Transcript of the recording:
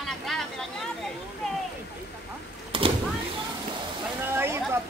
No hay nada ahí, papá.